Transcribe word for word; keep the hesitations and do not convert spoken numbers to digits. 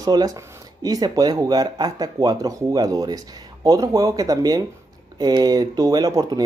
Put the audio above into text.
Consolas y se puede jugar hasta cuatro jugadores. Otro juego que también eh, tuve la oportunidad.